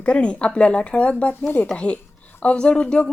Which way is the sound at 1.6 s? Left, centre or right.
Left.